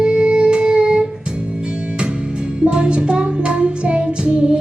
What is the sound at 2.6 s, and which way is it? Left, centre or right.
Music, centre.